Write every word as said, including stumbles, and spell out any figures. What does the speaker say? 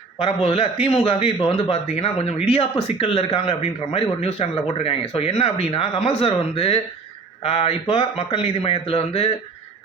வரப்போதில் திமுகவுக்கு இப்போ வந்து பார்த்தீங்கன்னா கொஞ்சம் இடியாப்ப சிக்கலில் இருக்காங்க அப்படின்ற மாதிரி ஒரு நியூஸ் சேனலில் போட்டிருக்காங்க. ஸோ என்ன அப்படின்னா, கமல் சார் வந்து இப்போ மக்கள் நீதி மையத்தில் வந்து.